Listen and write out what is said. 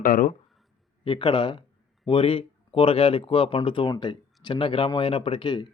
ఉంటారు. ఇక్కడ వరి, కూరగాయలు ఎక్కువ పండుతూ ఉంటాయి. చిన్న గ్రామం అయినప్పటికీ.